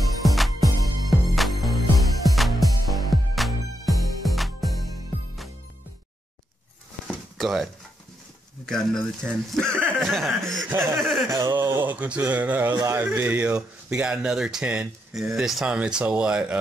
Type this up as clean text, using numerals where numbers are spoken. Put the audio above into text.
Go ahead. We got another 10. Hello, welcome to another live video. We got another 10. Yeah. This time it's a what?